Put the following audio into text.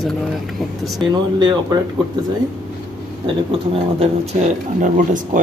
Generate করতেছে। Manually operate করতে চাই তাহলে প্রথমে আমাদের হচ্ছে আন্ডারভোল্টেজ।